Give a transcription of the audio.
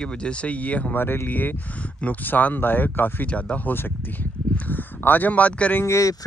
की वजह से ये हमारे लिए नुकसानदायक काफ़ी ज़्यादा हो सकती है। आज हम बात करेंगे।